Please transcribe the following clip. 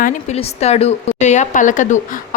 అని పిలుస్తాడు. జయ పలకదు.